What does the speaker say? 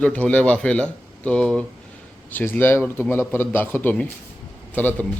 जो ठेवला आहे वाफेला तो शिजल्यावर तुम्हाला परत दाखवतो मी. चला तर मग.